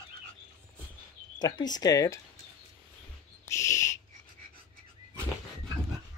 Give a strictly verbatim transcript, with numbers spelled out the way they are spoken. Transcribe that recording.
Don't be scared. Shh.